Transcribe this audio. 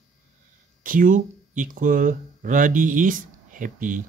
Q equal Radi is happy.